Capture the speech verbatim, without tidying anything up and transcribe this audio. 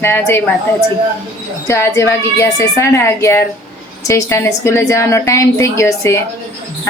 જય માતાજી. તો આજે વાગી ગયા છે સાડા અગિયાર. ચેષ્ટાને સ્કૂલે જવાનો ટાઈમ થઈ ગયો છે.